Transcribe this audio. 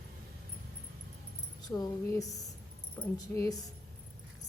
24, 25.